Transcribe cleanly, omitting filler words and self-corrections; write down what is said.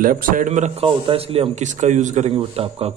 Left side में रखा होता है, इसलिए हम किसका यूज करेंगे बेटा आपका?